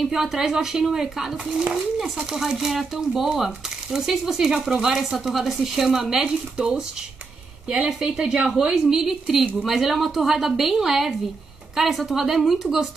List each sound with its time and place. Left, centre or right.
0.0 s speech: centre
2.4 s a woman's voice: centre